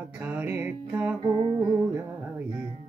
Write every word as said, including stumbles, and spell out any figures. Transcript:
別れた方がいい。